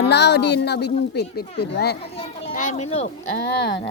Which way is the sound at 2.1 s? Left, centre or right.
Left.